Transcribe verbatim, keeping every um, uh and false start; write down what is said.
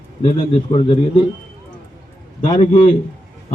నిర్ణయం తీసుకోవడం జరిగింది. దానికి.